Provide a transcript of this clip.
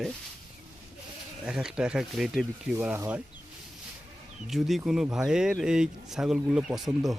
এক একটা এক এক রেটে বিক্রি করা হয়। যদি কোনো ভাইয়ের এই ছাগলগুলো পছন্দ।